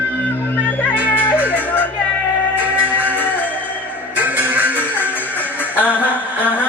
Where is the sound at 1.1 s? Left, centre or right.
Left.